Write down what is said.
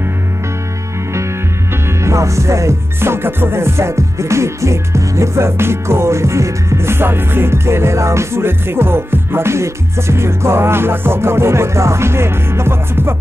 Marseille, 187, les clics-clics, les veuves Clicquot, les flics, le sale fric et les lames sous le tricot. Ma clique circule comme la coque à Bogota. La voix de ce peuple.